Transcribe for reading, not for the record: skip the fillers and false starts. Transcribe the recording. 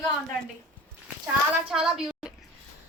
ఉందండి, చాలా చాలా బ్యూటిఫుల్.